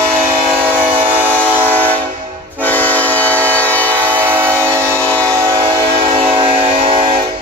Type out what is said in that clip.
(no speech)